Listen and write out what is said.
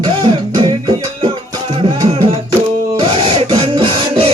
மேனியெல்லாம் வாடாளாச்சோ. தன்னானே.